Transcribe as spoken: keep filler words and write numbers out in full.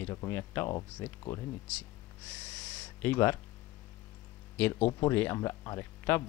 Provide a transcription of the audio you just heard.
এরকমই একটা অবজেক্ট করে নিচ্ছি। এইবার এর ওপরে আমরা আরেকটা।